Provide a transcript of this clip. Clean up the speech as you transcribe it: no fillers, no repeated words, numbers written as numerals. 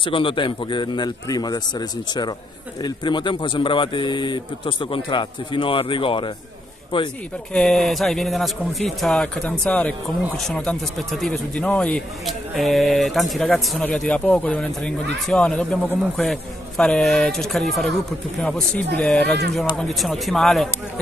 Secondo tempo che nel primo, ad essere sincero. Il primo tempo sembravate piuttosto contratti fino al rigore. Poi... Sì, perché sai, vieni da una sconfitta a Catanzaro e comunque ci sono tante aspettative su di noi, tanti ragazzi sono arrivati da poco, devono entrare in condizione, dobbiamo comunque cercare di fare gruppo il più prima possibile, raggiungere una condizione ottimale.